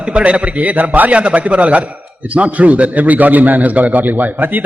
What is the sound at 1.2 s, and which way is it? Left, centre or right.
A man's voice, right.